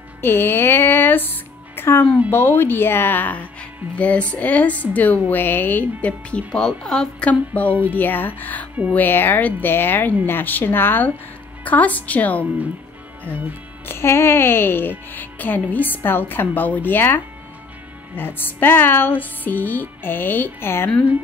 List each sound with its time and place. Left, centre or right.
0.2 s music: left
2.3 s speech: left
3.9 s a woman's voice: left
5.9 s speech: left
6.5 s speech: centre
7.2 s a woman's voice: left
11.6 s a woman's voice: left
13.8 s speech: left